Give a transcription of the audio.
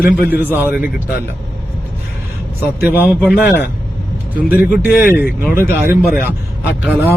വലിയൊരു സാധനം കിട്ടാനില്ല. സത്യഭാമ പെണ്ണേ, സുന്ദരിക്കുട്ടിയേ, നിങ്ങളോട് കാര്യം പറയാ. ആ കലാ.